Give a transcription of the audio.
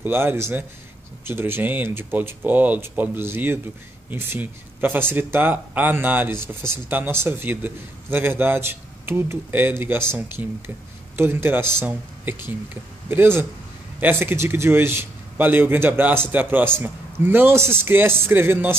Moleculares, né? De hidrogênio, dipolo-dipolo, dipolo induzido, enfim, para facilitar a análise, para facilitar a nossa vida. Mas, na verdade, tudo é ligação química, toda interação é química, beleza? Essa é a dica de hoje. Valeu, grande abraço, até a próxima. Não se esquece de se inscrever no nosso